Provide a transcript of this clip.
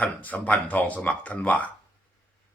ท่านสัมพันธ์ทองสมัครท่านว่า